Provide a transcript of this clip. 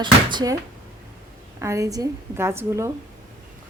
হচ্ছে। আর এই যে গাছগুলো।